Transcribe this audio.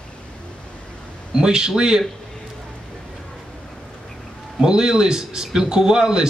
Ми йшли, молились, спілкувались.